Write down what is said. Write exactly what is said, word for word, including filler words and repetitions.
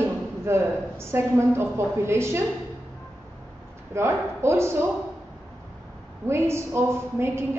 The segment of population, right? Also, ways of making.